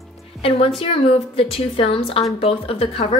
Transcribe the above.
And once you remove the two films on both of the covers,